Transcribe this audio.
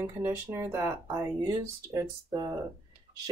Conditioner that I used. It's the